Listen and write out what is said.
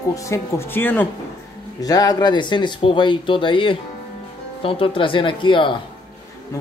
Sempre curtindo. Já agradecendo esse povo aí todo aí. Então tô trazendo aqui, ó.